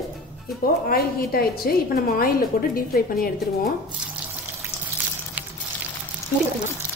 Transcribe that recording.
இப்போது oil heat ஆயிடுச்சு. இப்போ நம்ம ஆயிலில் போட்டு டீப் ஃப்ரை பண்ணி எடுத்துருவோம்.